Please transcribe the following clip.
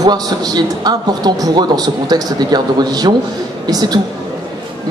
Voir ce qui est important pour eux dans ce contexte des guerres de religion, et c'est tout.